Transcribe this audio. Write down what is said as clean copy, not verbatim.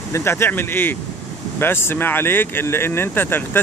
انت هتعمل إيه؟ بس ما عليك الا ان انت تغتسل.